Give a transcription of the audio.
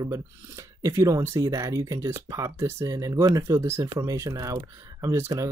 But if you don't see that, you can just pop this in and go ahead and fill this information out. I'm just gonna